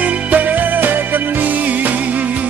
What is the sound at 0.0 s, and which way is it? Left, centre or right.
Music, right.